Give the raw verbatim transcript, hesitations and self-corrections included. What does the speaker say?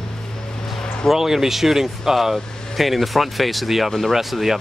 We're only gonna be shooting, uh, painting the front face of the oven. The rest of the oven.